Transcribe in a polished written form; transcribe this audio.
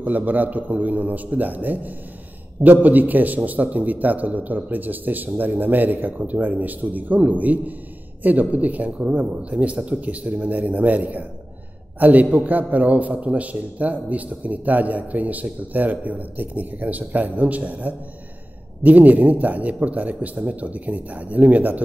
Collaborato con lui in un ospedale, dopodiché sono stato invitato dal dottor Pleggia stesso ad andare in America a continuare i miei studi con lui e dopodiché ancora una volta mi è stato chiesto di rimanere in America. All'epoca però ho fatto una scelta, visto che in Italia la Craniosacral Therapy o la tecnica craniosacrale non c'era, di venire in Italia e portare questa metodica in Italia. Lui mi ha dato